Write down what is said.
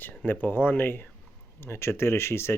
Непоганий. 4,60.